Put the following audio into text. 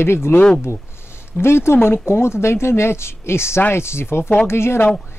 TV Globo, vem tomando conta da internet e sites de fofoca em geral.